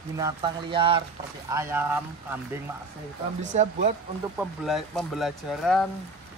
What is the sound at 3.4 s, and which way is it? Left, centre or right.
Speech, centre.